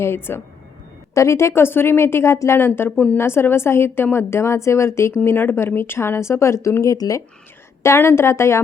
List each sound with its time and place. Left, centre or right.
0.0 s a woman's voice: left
6.9 s speech: left
7.8 s a woman's voice: left